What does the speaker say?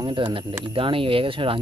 അങ്ങോട്ട് തന്നിട്ടുണ്ട്. ഇതാണ് ഏകദേശം ഒരു